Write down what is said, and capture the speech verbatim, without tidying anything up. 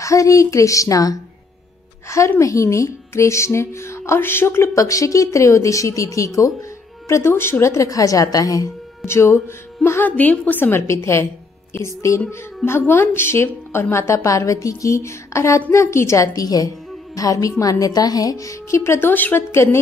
हरे कृष्णा। हर महीने कृष्ण और शुक्ल पक्ष की त्रयोदशी तिथि को प्रदोष व्रत रखा जाता है, जो महादेव को समर्पित है। इस दिन भगवान शिव और माता पार्वती की आराधना की जाती है। धार्मिक मान्यता है कि प्रदोष व्रत करने।